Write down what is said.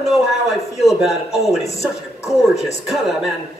Know how I feel about it. Oh, it is such a gorgeous color, man.